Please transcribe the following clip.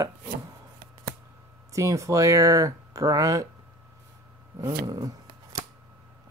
Team Flare, Grunt.